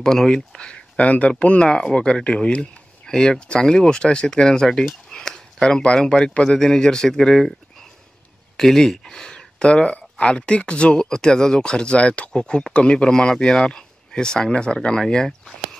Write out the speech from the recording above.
पण होईल, त्यानंतर पुन्हा वखरटी होईल. ही एक चांगली गोष्ट आहे शेतकऱ्यांसाठी, कारण पारंपरिक पद्धतीने जर शेतकरी केली तर आर्थिक जो त्याचा जो खर्च आहे तो खूप कमी प्रमाणात येणार, हे सांगण्यासारखं नाही आहे.